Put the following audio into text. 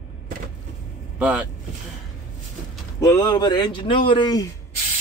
But with a little bit of ingenuity,